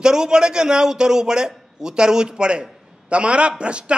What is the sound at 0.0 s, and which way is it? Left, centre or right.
A man's voice, centre.